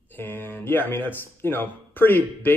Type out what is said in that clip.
And yeah, I mean, that's, you know, pretty